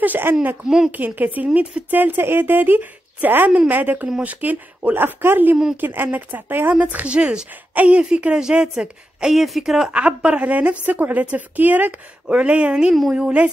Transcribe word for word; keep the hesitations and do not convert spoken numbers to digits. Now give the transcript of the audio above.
كيفاش انك ممكن كتلميذ في الثالثة إعدادي تعامل مع داك المشكل، والأفكار اللي ممكن انك تعطيها. ما تخجلش، اي فكرة جاتك، اي فكرة، عبر على نفسك وعلى تفكيرك وعلى يعني الميولات.